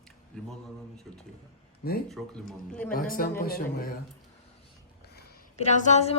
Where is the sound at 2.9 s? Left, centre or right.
Left.